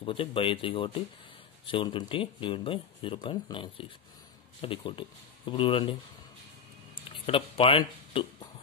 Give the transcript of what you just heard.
పోతే బై అవుతుంది కాబట్టి 720 divide by 0.96 అది ఈక్వల్ టు. ఇప్పుడు చూడండి, ఇక్కడ పాయింట్.